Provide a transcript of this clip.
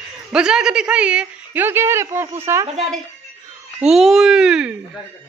बजा के दिखाइए। यो क्या है रे पोंपू सा? बजा दे। ओए।